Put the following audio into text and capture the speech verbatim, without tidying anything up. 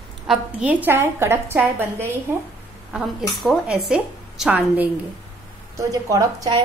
अब ये चाय कड़क चाय बन गई है, हम इसको ऐसे छान लेंगे। तो जो कड़क चाय।